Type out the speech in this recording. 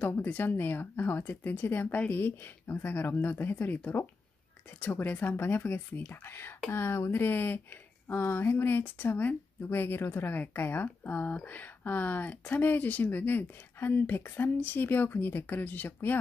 너무 늦었네요. 어쨌든 최대한 빨리 영상을 업로드 해드리도록 재촉을 해서 한번 해보겠습니다. 오늘의 행운의 추첨은 누구에게로 돌아갈까요? 참여해주신 분은 한 130여 분이 댓글을 주셨고요.